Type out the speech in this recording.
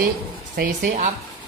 सही से आप।